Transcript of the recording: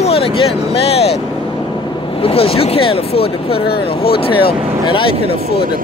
Want to get mad because you can't afford to put her in a hotel and I can afford to.